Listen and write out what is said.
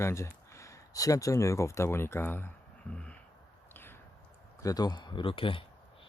이제 시간적인 여유가 없다 보니까 그래도 이렇게.